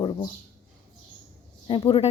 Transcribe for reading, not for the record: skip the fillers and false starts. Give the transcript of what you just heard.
করব। আমি পুরোটা।